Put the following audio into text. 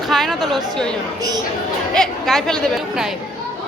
খায় না তো লস্যি, ওই জন্য। এ গায়ে ফেলে দেবে প্রায়।